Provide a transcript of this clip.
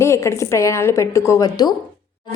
ఎక్కడికి ప్రయాణాలు పెట్టుకోవద్దు.